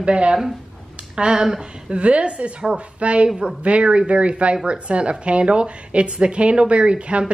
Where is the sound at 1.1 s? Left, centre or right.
Right.